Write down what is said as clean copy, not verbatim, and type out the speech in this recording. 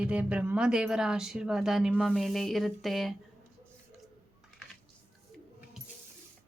ಇದೆ. ಬ್ರಹ್ಮದೇವರ ಆಶೀರ್ವಾದ ನಿಮ್ಮ ಮೇಲೆ ಇರುತ್ತೆ.